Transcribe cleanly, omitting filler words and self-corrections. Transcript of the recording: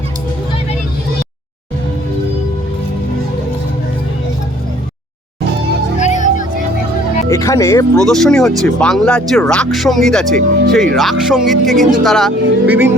এখানে প্রদর্শনী হচ্ছে বাংলার যে রাগ সঙ্গীত আছে, সেই রাগ সঙ্গীতকে কিন্তু তারা বিভিন্ন।